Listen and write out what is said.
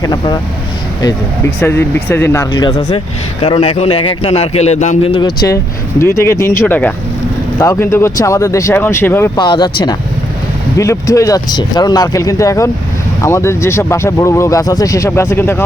দেখেন আপনারা, এই যে বিগ সাইজের নারকেল গাছ আছে। কারণ এখন এক একটা নারকেলের দাম কিন্তু হচ্ছে 200 থেকে 300 টাকা। তাও কিন্তু হচ্ছে আমাদের দেশে এখন সেভাবে পাওয়া যাচ্ছে না, বিলুপ্ত হয়ে যাচ্ছে। কারণ নারকেল কিন্তু এখন আমাদের যেসব বাসায় বড় বড় গাছ আছে সেসব গাছে কিন্তু এখন।